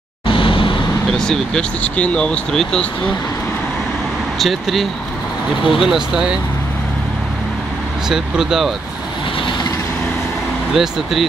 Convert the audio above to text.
Красиви къщички, ново строителство. 4,5 стаи се продават. 230.